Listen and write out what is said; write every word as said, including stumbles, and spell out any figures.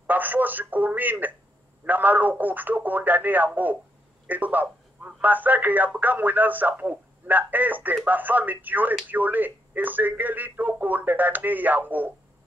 Bafosse commune na Maluku, tocondamner yango. Massacre ya Kamwina Nsapu na Est, bafemme tuées, violées, esengeli tocondamner yango.